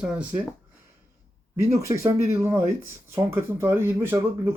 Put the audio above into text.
Tanesi 1981 yılına ait. Son katılım tarihi 25 Aralık.